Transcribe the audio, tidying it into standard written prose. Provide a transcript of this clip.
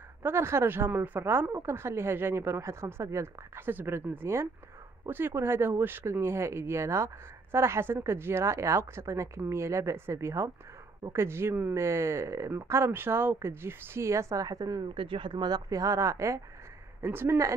فكنخرجها من الفران وكنخليها جانبا واحد 5 ديال الدقائق حتى تبرد مزيان، وتيكون هذا هو الشكل النهائي ديالها. صراحة كتجي رائعة وكتعطينا كمية لا باس بها، وكتجي مقرمشه وكتجي فتية، صراحة كتجي واحد المذاق فيها رائع. نتمنى.